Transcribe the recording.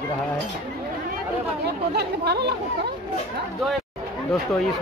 रहा है। दोस्तों इस।